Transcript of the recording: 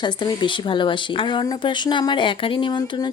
সাজতে আমি বেশি ভালোবাসি। আর অন্নপ্রাশনে আমার একারই নিমন্ত্রণ।